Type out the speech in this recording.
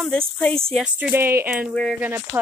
This place yesterday, and we're gonna put